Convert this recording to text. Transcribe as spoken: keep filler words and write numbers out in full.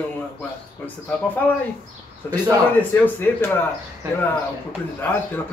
Uma, uma coisa que você tá para falar aí. Só tenho que agradecer a você pela, pela oportunidade, pela